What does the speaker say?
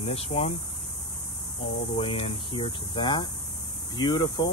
This one all the way in here to that. Beautiful.